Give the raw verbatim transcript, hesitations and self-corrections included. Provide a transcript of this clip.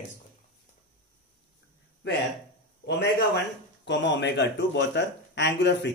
Square, where omega one comma omega two both are angular frequency.